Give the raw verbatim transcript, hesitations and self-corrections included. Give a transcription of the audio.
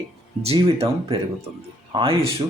జీవితం పెరుగుతుంది, ఆయుష్.